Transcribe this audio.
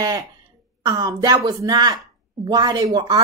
That was not why they were